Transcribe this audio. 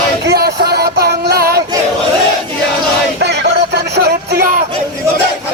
জিয়া সারা বাংলায় দেশ গড়েছেন শহীদ জিয়া।